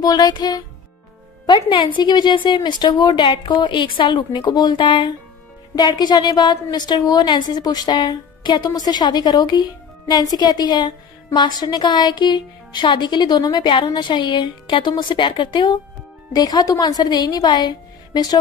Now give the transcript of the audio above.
बोल रहे थे। बट नैन्सी की वजह से मिस्टर वो डैड को एक साल रुकने को बोलता है। डैड के जाने बाद मिस्टर वो नैन्सी से पूछता है, क्या तुम मुझसे शादी करोगी? नैन्सी कहती है, मास्टर ने कहा है कि शादी के लिए दोनों में प्यार होना चाहिए, क्या तुम मुझसे प्यार करते हो? देखा, तुम आंसर दे ही नहीं पाए। मिस्टर।